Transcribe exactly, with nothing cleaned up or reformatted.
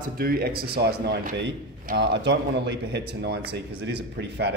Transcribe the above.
To do exercise nine B, uh, I don't want to leap ahead to nine C because it is a pretty fat